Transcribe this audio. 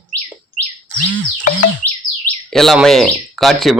எல்லாமே காட்சி.